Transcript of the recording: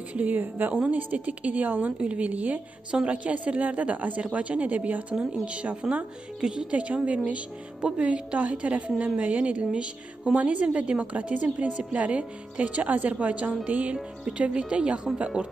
Böyüklüyü və onun estetik idealının ülviliyi sonrakı əsrlərdə də Azərbaycan ədəbiyyatının inkişafına güclü təkan vermiş, bu böyük dahi tərəfindən müəyyən edilmiş humanizm və demokratizm prinsipləri təkcə Azərbaycan deyil, bütövlükdə Yaxın və Orta